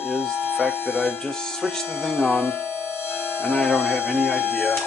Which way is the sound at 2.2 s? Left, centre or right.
Left.